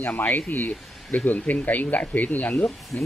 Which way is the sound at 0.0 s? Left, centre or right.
Left.